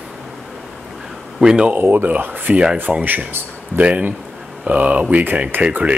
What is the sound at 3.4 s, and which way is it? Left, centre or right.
Speech, right.